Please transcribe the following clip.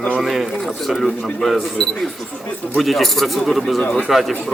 Ну, вони абсолютно без будь-яких процедур, без адвокатів.